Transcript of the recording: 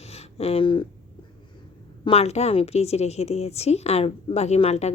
মালটা আমি ফ্রিজে রেখে দিয়েছি, আর বাকি মালটা।